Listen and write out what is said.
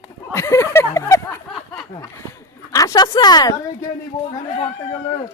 আশা sir. আরে কে নিবো ওখানে করতে গেলে।